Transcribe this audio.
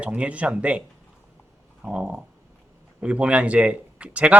정리해 주셨는데 여기 보면 이제 제가